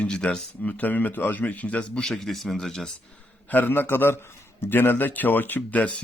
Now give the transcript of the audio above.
Ders, Mütemmimetü Acme ikinci ders, bu şekilde isimlendireceğiz. Her ne kadar genelde kevakip dersi.